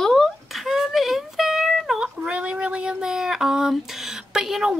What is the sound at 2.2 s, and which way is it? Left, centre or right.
Child singing, centre.